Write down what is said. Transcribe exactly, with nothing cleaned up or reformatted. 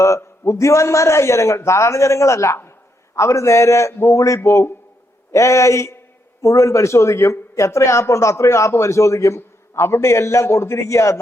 ബുദ്ധിമാന്മാരായ ജനങ്ങൾ, സാധാരണ ജനങ്ങളല്ല, അവർ നേരെ ഗൂഗിളിൽ പോവും, എ I മുഴുവൻ പരിശോധിക്കും, എത്ര ആപ്പുണ്ടോ അത്രയും ആപ്പ് പരിശോധിക്കും. അവിടെയെല്ലാം കൊടുത്തിരിക്കുക.